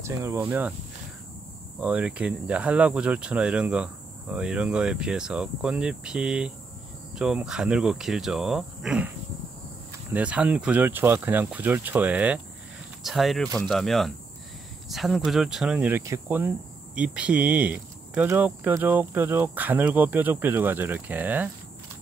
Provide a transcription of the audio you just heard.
특징을 보면 이렇게 이제 한라구절초나 이런 거에 비해서 꽃잎이 좀 가늘고 길죠. 근데 산구절초와 그냥 구절초의 차이를 본다면, 산구절초는 이렇게 꽃잎이 뾰족뾰족 뾰족 가늘고 뾰족뾰족하죠, 이렇게.